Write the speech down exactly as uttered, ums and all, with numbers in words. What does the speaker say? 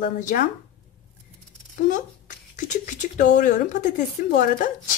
Kullanacağım. Bunu küçük küçük doğruyorum. Patatesim bu arada.